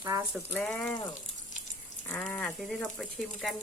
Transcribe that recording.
ปลาสุกแล้ว ทีนี้เราไปชิมกัน